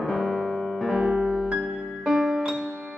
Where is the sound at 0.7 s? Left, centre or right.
Centre.